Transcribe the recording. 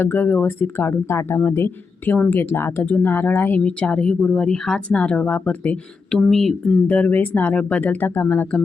सगळं व्यवस्थित काढून ताटामध्ये ठेवून घेतला. आता जो नारळ आहे, मी चारही गुरुवारी हाच नारळ वापरते. तुम्ही दरवेळेस नारळ बदलता का मला?